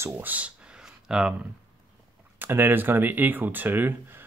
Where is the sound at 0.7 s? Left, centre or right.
Centre.